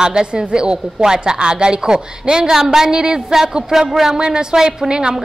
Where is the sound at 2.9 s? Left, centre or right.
Right.